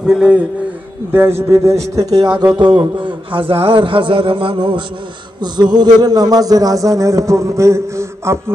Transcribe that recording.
মাহফিলে দেশ বিদেশ থেকে আগত হাজার হাজার মানুষ জোহরের নামাজের আজানের পূর্বে।